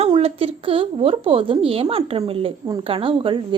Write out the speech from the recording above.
உள்ளத்திற்கு ஒருபோதும் ஏமாற்றமில்லை. உன் கனவுகள்.